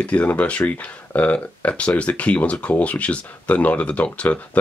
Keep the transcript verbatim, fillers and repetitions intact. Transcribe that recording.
fiftieth anniversary uh, episodes, the key ones, of course, which is The Night of the Doctor, The